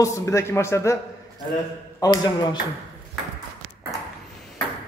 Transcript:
Olsun, bir dahaki maçlarda alacağım rövanşımı.